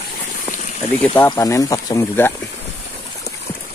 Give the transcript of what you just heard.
Tadi kita panen pakcong juga.